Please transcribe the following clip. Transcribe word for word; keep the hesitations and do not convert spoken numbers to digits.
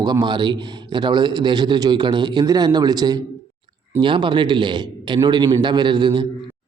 മുഖം മാറി. എന്നിട്ട് അവൾ ദേഷ്യത്തിൽ ചോദിക്കുകയാണ്, എന്തിനാ എന്നെ വിളിച്ചത്? ഞാൻ പറഞ്ഞിട്ടില്ലേ എന്നോട് ഇനി മിണ്ടാൻ വരരുതെന്ന്?